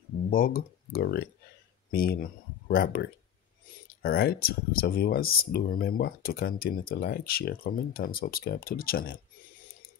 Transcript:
Buggery mean robbery. Alright, so viewers, do remember to continue to like, share, comment and subscribe to the channel.